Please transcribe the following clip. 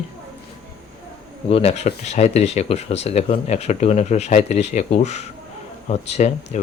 গুণ 61 37 21 হচ্ছে। দেখুন 61 গুণ 137 21 হচ্ছে।